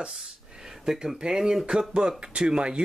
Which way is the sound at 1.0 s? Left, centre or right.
Centre.